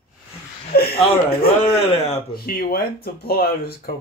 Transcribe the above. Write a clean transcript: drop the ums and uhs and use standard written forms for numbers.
All right, what really happened? He went to pull out his